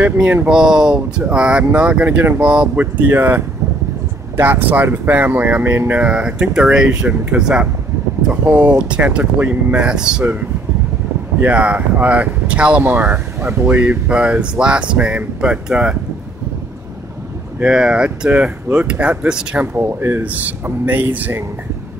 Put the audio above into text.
Get me involved. I'm not going to get involved with the that side of the family. I mean, I think they're Asian because that the whole tentacly mess of, yeah, Calamar, I believe, his last name. But yeah, look at this temple is amazing.